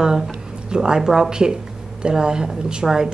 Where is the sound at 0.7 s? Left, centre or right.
Centre.